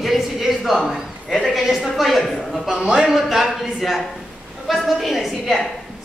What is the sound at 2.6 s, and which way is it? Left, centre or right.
Speech, centre.